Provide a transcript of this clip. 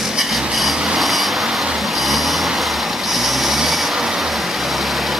(no speech)